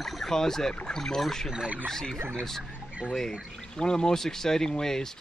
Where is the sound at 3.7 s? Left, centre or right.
Left.